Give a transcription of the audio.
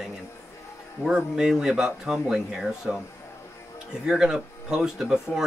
And we're mainly about tumbling here, so if you're going to post a before